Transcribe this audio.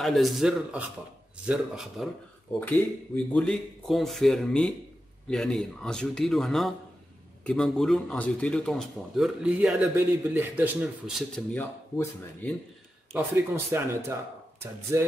على الزر الأخضر، الزر الأخضر، OK، ويقول لي confirmer، يعني ajouter له هنا كيما نقولوا ajouter le transpondeur اللي هي على بالي باللي 11680 la fréquence تاعنا تاع الجزائر.